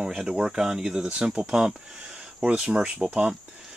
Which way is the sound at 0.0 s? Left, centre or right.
Centre.